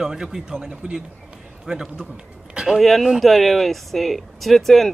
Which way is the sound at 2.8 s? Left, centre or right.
Centre.